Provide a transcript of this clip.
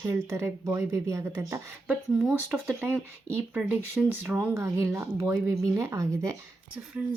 ಹೇಳ್ತಾರೆ ಬಾಯ್ ಬೇಬಿ ಆಗುತ್ತೆ ಅಂತ. But most of the time ಈ ಪ್ರೆಡಿಕ್ಷನ್ಸ್ ರಾಂಗ್ ಆಗಿಲ್ಲ, ಬಾಯ್ ಬೇಬಿನೇ ಆಗಿದೆ. So friends.